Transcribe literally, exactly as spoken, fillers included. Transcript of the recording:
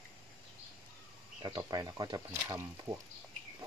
แล้วต่อไปเราก็จะมาทำพวก